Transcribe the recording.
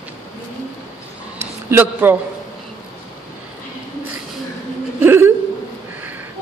Look, bro.